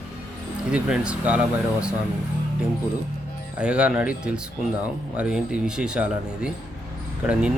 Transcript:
ఇది ఫ్రెండ్స్ కాలభైరవ స్వామి టెంపుల్. అయ్యగారిని అడిగి తెలుసుకుందాం మరి ఏంటి విశేషాలు అనేది. ఇక్కడ నిన్న.